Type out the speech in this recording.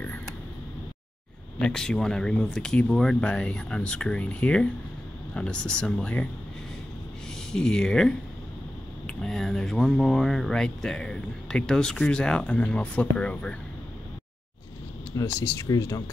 Next, you want to remove the keyboard by unscrewing here. Notice the symbol here. Here. And there's one more right there. Take those screws out and then we'll flip her over. Notice these screws don't